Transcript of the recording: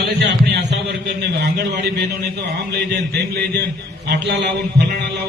છે આપણી આશા વર્કરને, આંગણવાડી બહેનોને તો આમ લઈ જાય ને તેમ લઈ જાય, આટલા લાવો ને ફલાણા લાવો.